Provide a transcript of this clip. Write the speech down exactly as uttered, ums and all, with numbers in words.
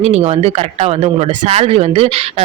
நீங்கள் வந்து கரெக்டாக வந்து உங்களோட சேலரி வந்து.